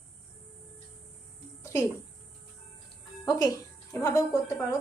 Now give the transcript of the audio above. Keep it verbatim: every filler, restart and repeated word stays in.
three. Okay, এভাবেও করতে পারো।